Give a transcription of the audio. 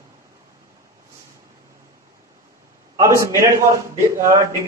अब इस मिनट को डिग्री।